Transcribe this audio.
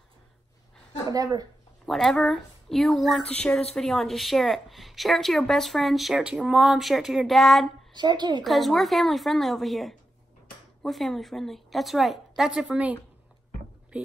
Whatever. Whatever you want to share this video on, just share it. Share it to your best friend, share it to your mom, share it to your dad. Share it to your Because we're family friendly over here. We're family friendly. That's right. That's it for me.